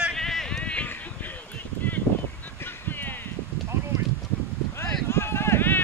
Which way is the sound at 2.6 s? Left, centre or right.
Left.